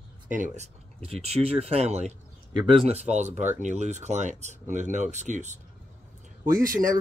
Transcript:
Anyways, if you choose your family, your business falls apart and you lose clients, and there's no excuse. Well, you should never